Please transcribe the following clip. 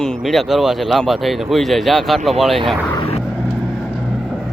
Media કરવા છે, લાંબા થઈને સુઈ જાય, જ્યાં ખાટલો પાડે ત્યાં.